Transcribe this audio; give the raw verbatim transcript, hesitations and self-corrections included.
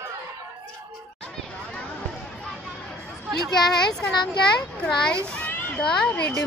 ये क्या है, इसका नाम क्या है? Christ the Redeemer.